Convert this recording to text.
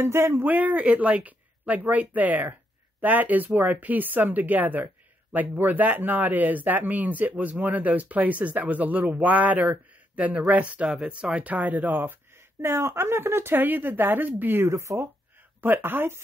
And then where it like right there, that is where I pieced some together. Like where that knot is, that means it was one of those places that was a little wider than the rest of it. So I tied it off. Now, I'm not going to tell you that that is beautiful, but I